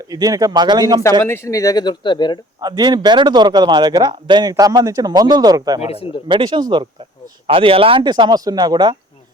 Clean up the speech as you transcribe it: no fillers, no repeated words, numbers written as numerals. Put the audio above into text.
దీనికి మగలింగం సంబంధించి మీ దగ్గర దొరుకుతుందా బెరడు? దీని బెరడు దొరకదు మా దగ్గర. దానికి సంబంధించిన మందులు దొరుకుతాయి, మెడిసిన్స్ దొరుకుతాయి. అది ఎలాంటి సమస్య ఉన్నా కూడా.